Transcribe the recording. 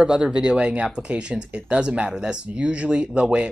Of other video editing applications, it doesn't matter. That's usually the way it